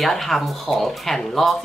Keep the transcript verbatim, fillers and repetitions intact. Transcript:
ยธรรมของแผ่นลอก